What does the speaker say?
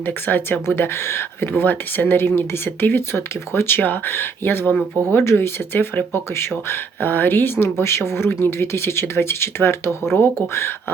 Індексація буде відбуватися на рівні 10%, хоча я з вами погоджуюся, цифри поки що різні, бо ще в грудні 2024 року.